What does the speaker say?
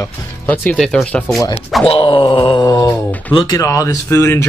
Let's see if they throw stuff away. Whoa! Look at all this food and